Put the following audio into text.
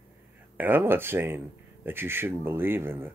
And I'm not saying that you shouldn't believe in